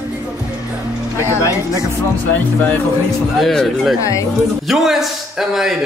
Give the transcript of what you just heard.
Lekker wijntje, lekker Frans wijntje bij, gewoon geniet van het uitzicht. Heerlijk. Jongens en meiden.